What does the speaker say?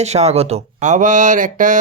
স্বাগত। আবার একটা।